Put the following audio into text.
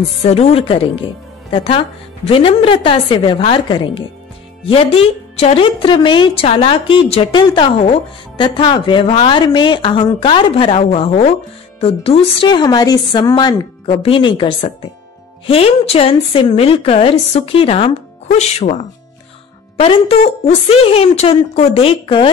जरूर करेंगे तथा विनम्रता से व्यवहार करेंगे। यदि चरित्र में चालाकी जटिलता हो तथा व्यवहार में अहंकार भरा हुआ हो तो दूसरे हमारी सम्मान कभी नहीं कर सकते। हेमचंद से मिलकर सुखीराम खुश हुआ, परंतु उसी हेमचंद को देखकर